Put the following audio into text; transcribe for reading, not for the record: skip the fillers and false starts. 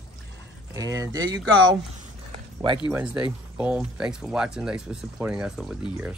And there you go. Wacky Wednesday. Boom. Thanks for watching. Thanks for supporting us over the years.